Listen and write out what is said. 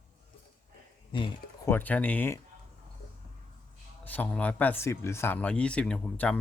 นี่ขวดแค่นี้ 280 หรือ 320 เนี่ยผมจำ